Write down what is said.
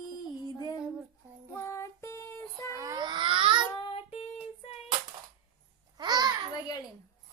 Them. What is I? What is I? ಇವಾಗ ಹೇಳಿ ನೀನು.